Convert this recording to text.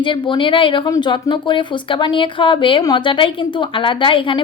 নিজের বোনেরা এরকম যত্ন করে ফুচকা বানিয়ে খাওয়াবে, মজাটাই কিন্তু আলাদা। এখানে।